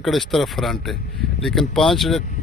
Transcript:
एकड़ इस तरफ फ्रंट है, लेकिन 5।